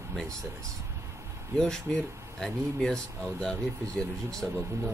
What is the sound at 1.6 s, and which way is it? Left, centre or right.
Speech, centre.